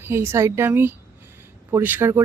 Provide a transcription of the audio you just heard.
এই সাইডটা আমি পরিষ্কার করে।